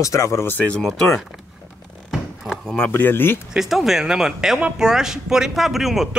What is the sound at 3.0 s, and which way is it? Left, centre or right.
Speech, left.